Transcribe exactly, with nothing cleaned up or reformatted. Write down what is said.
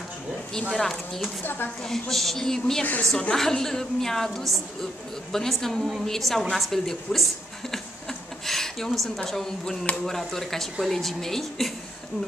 Interactiv și mie personal mi-a adus, bănuiesc că îmi lipsea un astfel de curs. Eu nu sunt așa un bun orator ca și colegii mei. Nu.